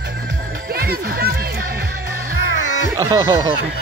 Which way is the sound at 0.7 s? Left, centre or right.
Right.